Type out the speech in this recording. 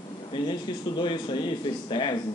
Tem gente que estudou isso aí, fez tese.